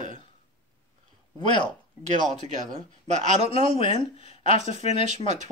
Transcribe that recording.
Will get all together, but I don't know when. I have to finish my